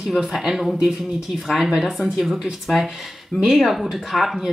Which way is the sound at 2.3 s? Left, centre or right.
Centre.